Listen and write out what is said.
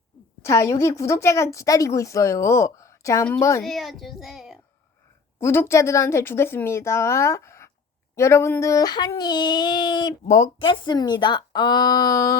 자, 여기 구독자가 기다리고 있어요. 자, 한번 주세요, 주세요. 구독자들한테 주겠습니다. 여러분들 한 입 먹겠습니다. 아.